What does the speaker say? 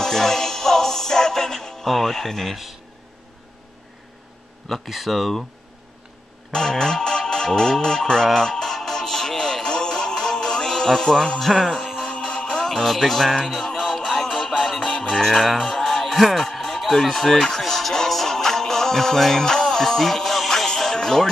Okay. Oh, it finished. Lucky so. Oh crap. Aqua. Big Man. Yeah. 36. Inflame. Deceit. Lord.